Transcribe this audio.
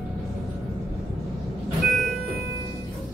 (no speech)